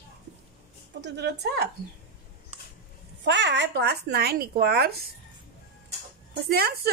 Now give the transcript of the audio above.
Put it to the top. 5 plus 9 equals, what's the answer?